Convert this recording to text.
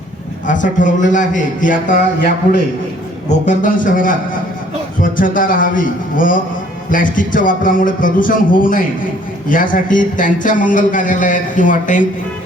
असं ठरवलेलं आहे की आता यापुढे भोकरदन शहरात स्वच्छता राहावी व प्लॅस्टिकच्या वापरामुळे प्रदूषण होऊ नये यासाठी त्यांच्या मंगल कार्यालयात किंवा टेंट.